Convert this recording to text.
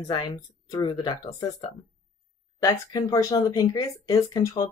Enzymes through the ductal system. The exocrine portion of the pancreas is controlled